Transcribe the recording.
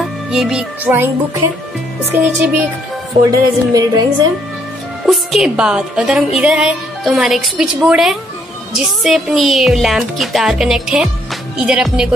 ये भी एक ड्राइंग बुक है। उसके नीचे भी एक फोल्डर है जिसमें मेरी ड्राइंग्स है। उसके बाद अगर हम इधर आए तो हमारा एक स्विच बोर्ड है जिससे अपनी ये लैंप की तार कनेक्ट है। इधर अपने को।